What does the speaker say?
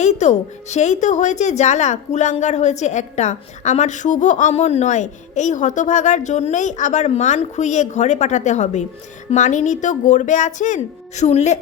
এই তো সেই তো হয়েছে জ্বালা, কুলাঙ্গার হয়েছে একটা। আমার শুভ অমন নয়, এই হতভাগার জন্যই আবার মান খুইয়ে ঘরে পাঠাতে হবে। মানিনী তো গর্বে আছেন, শুনলে।